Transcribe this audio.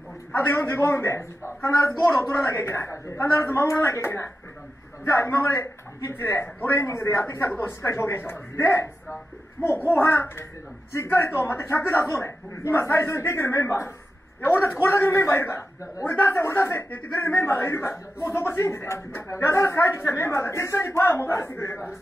あと45分で必ずゴールを取らなきゃいけない。必ず守らなきゃいけない。じゃあ今までピッチでトレーニングでやってきたことをしっかり表現しよう。で、もう後半しっかりとまた100出そうね。今最初に出てるメンバー、いや俺たちこれだけのメンバーいるから、俺出せ俺出せって言ってくれるメンバーがいるから、もうそこ信じて。で、新しく入ってきたメンバーが絶対にパワーをもたらしてくれるから。